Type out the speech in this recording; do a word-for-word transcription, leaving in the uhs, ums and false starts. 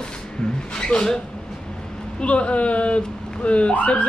Böyle. Bu da e, e, sebze.